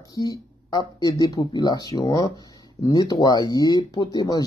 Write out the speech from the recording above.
Ki ap ede popilasyon an netwaye, pote manje.